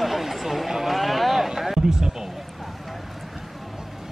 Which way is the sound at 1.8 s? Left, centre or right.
Centre.